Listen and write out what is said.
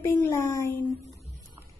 Line.